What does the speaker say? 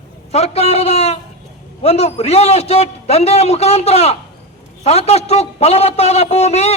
ಸರ್ಕಾರದ ಒಂದು real estate ದಂಧೆಯ ಮುಖಾಂತರ ಸಾಕಷ್ಟು ಫಲವತ್ತಾದ ಭೂಮಿ.